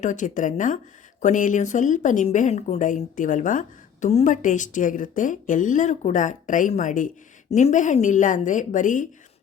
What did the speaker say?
ಚಿತ್ರಾನ್ನ. ಕೊನೆಯಲ್ಲಿ ಒಂದು ಸ್ವಲ್ಪ ನಿಂಬೆಹಣ್ಣು ಕೂಡ ಹಿಂಡ್ತೀವಲ್ವ, ತುಂಬ ಟೇಸ್ಟಿಯಾಗಿರುತ್ತೆ. ಎಲ್ಲರೂ ಕೂಡ ಟ್ರೈ ಮಾಡಿ. ನಿಂಬೆಹಣ್ಣಿಲ್ಲ ಅಂದರೆ ಬರೀ.